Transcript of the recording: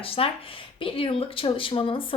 Arkadaşlar, bir yıllık çalışmanın